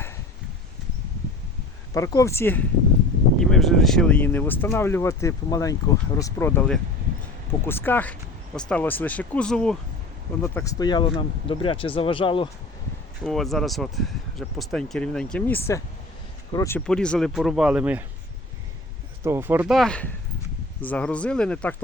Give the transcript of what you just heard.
Парковці, і ми вже вирішили її не встановлювати, помаленьку розпродали по кусках. Осталось лише кузову, воно так стояло, нам добряче заважало. От зараз от вже пустеньке рівненьке місце. Коротше, порізали, порубали ми того Форда, загрузили, не так.